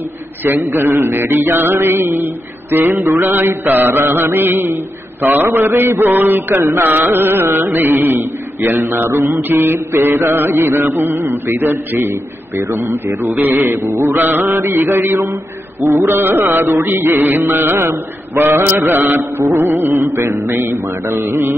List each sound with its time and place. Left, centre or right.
0.7 s mantra: right
15.8 s mantra: right